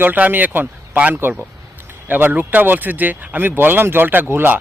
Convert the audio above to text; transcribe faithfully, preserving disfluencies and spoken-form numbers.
জলটা আমি এখন পান করব। এবার লোকটা বলছে যে আমি বললাম জলটা ঘোলা।